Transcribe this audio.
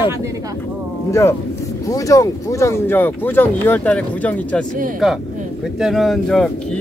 이제 구정 2월 달에 구정 있지 않습니까? 네. 그때는 저.